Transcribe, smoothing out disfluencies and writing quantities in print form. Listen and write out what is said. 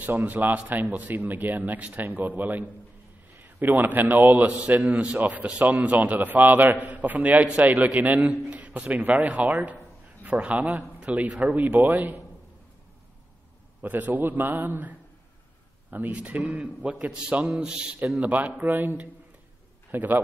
Sons last time, we'll see them again next time, God willing. We don't want to pin all the sins of the sons onto the father, but from the outside looking in, it must have been very hard for Hannah to leave her wee boy with this old man and these two wicked sons in the background. I think if that